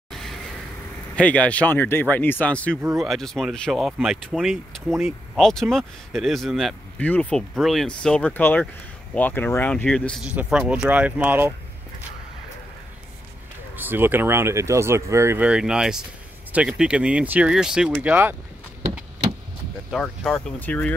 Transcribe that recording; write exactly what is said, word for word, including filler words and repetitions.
Hey guys, Sean here, Dave Wright Nissan Subaru. I just wanted to show off my twenty twenty Altima. It is in that beautiful, brilliant silver color. Walking around here, this is just a front wheel drive model. See, looking around it, it does look very, very nice. Let's take a peek in the interior, see what we got. That dark charcoal interior.